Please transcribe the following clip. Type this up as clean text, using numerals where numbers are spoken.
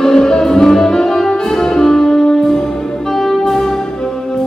(no speech)